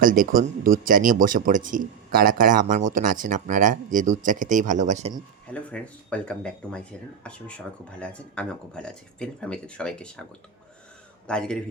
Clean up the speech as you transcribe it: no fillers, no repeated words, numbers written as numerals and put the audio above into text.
দেখুন দুধ চা নিয়ে বসে পড়েছি। কারা কারা আমার মতন আছেন আপনারা যে দুধ চা খেতেই ভালোবাসেন? Hello friends, welcome back to my channel. আশা করি সবাই খুব ভালো আছেন, আমিও খুব ভালো আছি। ফ্রেন্ড ফ্যামিলিতে সবাইকে স্বাগত। তো আজকের